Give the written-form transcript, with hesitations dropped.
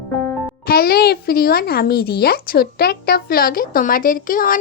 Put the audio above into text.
Hello everyone, আমি রিয়া। ছোট্ট একটা ভ্লগে তোমাদেরকে।